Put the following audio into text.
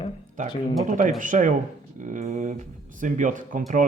Czyli Tak, no tutaj przejął symbiot kontrolę.